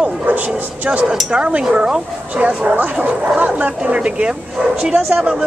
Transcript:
But she's just a darling girl. She has a lot left in her to give. She does have a little.